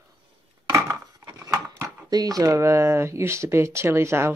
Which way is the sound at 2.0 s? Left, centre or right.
Right.